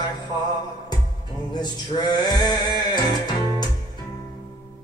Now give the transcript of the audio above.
Heart on this train.